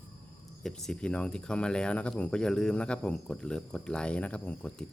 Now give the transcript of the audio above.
FC พี่น้องที่เข้ามาแล้วนะครับผมก็อย่าลืมนะครับผมกด love กดไลค์นะครับผมกดติด